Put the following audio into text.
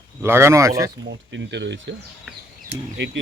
লাগানো আছে। পলাশ মোট তিনটে রয়েছে। এটি।